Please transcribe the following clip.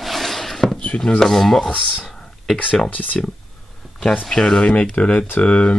Ensuite nous avons Morse, excellentissime, qui a inspiré le remake de Let.